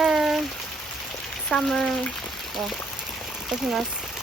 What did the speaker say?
Саме о, ось у нас.